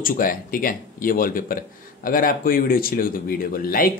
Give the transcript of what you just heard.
चुका है, ठीक है, ये वॉलपेपर। अगर आपको ये वीडियो अच्छी लगी तो वीडियो को लाइक।